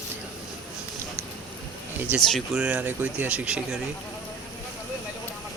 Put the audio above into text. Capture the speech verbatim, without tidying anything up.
এই যে শ্রীপুরের আরেক ঐতিহাসিক শিকারী।